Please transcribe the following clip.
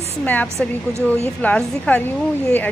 मैं आप सभी को जो ये फ्लावर्स दिखा रही हूँ ये।